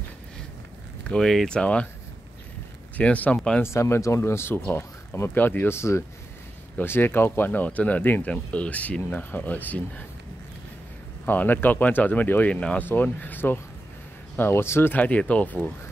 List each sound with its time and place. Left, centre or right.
1.2 s speech: centre
3.0 s speech: centre
3.6 s speech: left
5.8 s speech: left
6.8 s speech: left
8.3 s speech: centre
11.2 s speech: left